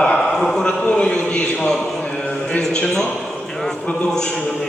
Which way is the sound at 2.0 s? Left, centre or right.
Centre.